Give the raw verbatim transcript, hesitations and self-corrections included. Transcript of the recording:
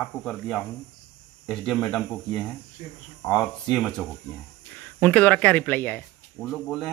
आपको कर दिया हूँ, S D M madam को किए हैं और C M H O को किए हैं। उनके द्वारा क्या रिप्लाई आया? उन लोग बोले।